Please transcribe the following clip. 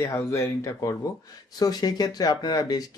House ওয়্যারিংটা করব। So সেই ক্ষেত্রে আপনারা বেশ